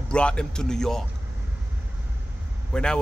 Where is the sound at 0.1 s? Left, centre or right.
Centre.